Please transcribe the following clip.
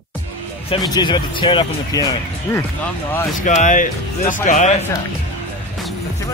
Sammy G's about to tear it up on the piano. No, I'm not. This guy.